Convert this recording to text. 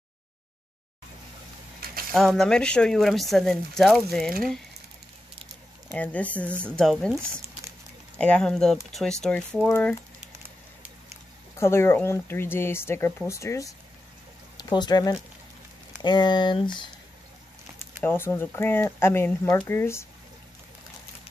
I'm going to show you what I'm sending Delvin. And this is Delvin's. I got him the Toy Story 4 color your own 3D sticker posters. Poster, I meant. And it also comes with crayon, I mean markers.